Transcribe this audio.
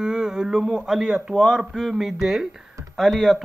Le mot aléatoire peut m'aider. Aléatoire.